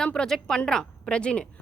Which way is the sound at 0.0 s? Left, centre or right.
Centre.